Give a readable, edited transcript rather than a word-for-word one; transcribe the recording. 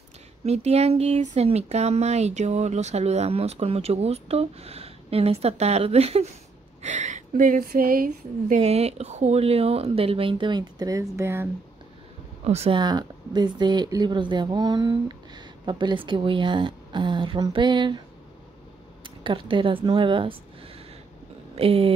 Mi tianguis en mi cama y yo los saludamos con mucho gusto en esta tarde del 6 de julio del 2023. Vean, o sea, desde libros de Avon, papeles que voy a romper, carteras nuevas.